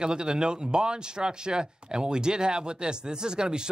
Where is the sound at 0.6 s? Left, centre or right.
Right.